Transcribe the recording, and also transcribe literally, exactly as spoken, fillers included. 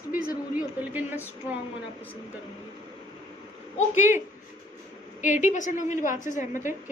भी ज़रूरी होता है, लेकिन मैं स्ट्रांग होना पसंद करूँगी। Okay, eighty percent लोग मेरी बात से सहमत है।